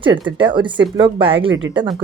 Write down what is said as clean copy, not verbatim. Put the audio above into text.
എടുത്തിട്ട് ഒരു സിപ്ലോക്ക് ബാഗിലിട്ടിട്ട് നമുക്ക്